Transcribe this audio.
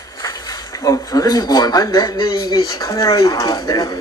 선생님 보안. 아니, 내 이게 카메라 이렇게.